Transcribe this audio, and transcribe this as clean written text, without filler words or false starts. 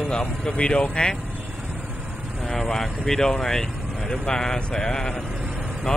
Ở một cái video khác, và cái video này chúng ta sẽ nói.